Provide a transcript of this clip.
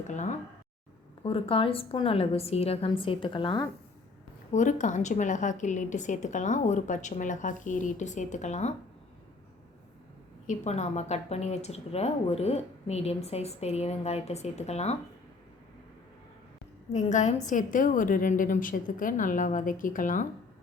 ஒரு 1/4 ஸ்பூன் அளவு சீரகம் சேர்த்துக்கலாம். ஒரு காஞ்ச மிளகாய் கிள்ளிட்டு சேர்த்துக்கலாம். ஒரு பச்சை மிளகாய் கீறிட்டு சேர்த்துக்கலாம். இப்போ நாம் கட் பண்ணி வச்சுருக்கிற ஒரு மீடியம் சைஸ் பெரிய வெங்காயத்தை சேர்த்துக்கலாம். வெங்காயம் சேர்த்து ஒரு 2 நிமிஷத்துக்கு நல்லா வதக்கிக்கலாம்.